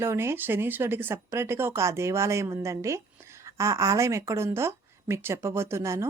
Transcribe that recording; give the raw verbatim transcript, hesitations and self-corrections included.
లోనే శనీశ్వరుడికి సపరేట్గా ఒక దేవాలయం ఉందండి. ఆ ఆలయం ఎక్కడుందో మీకు చెప్పబోతున్నాను.